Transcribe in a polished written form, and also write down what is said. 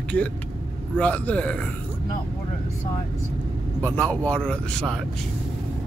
Get right there. Not water at the sites. But not water at the sites.